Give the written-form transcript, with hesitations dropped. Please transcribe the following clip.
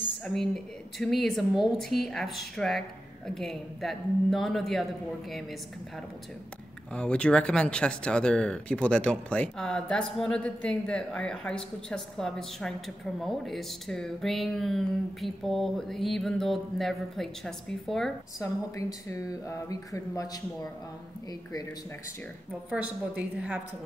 I mean, to me, it's a multi-abstract game that none of the other board game is compatible to. Would you recommend chess to other people that don't play? That's one of the things that our high school chess club is trying to promote, is to bring people, even though never played chess before. So I'm hoping to recruit much more 8th graders next year. Well, first of all, they have to